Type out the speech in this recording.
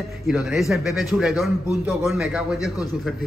Y lo tenéis en pepechuletón.com, me cago en diez, con su certificado.